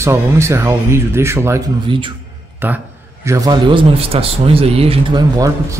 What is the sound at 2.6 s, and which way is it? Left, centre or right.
A man's voice, centre.